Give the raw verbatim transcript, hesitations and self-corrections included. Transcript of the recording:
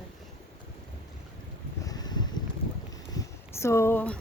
So,